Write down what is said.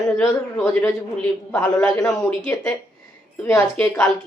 রোজ রোজ ভুলি, ভালো লাগে না মুড়ি খেতে। তুমি আজকে কালকে।